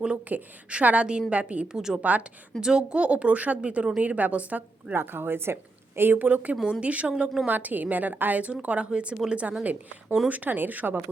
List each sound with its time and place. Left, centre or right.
0.3 s a woman's voice: right
1.6 s a woman's voice: centre
2.0 s a woman's voice: right
2.6 s a woman's voice: centre
4.9 s speech: right
6.2 s a woman's voice: right
7.4 s a woman's voice: right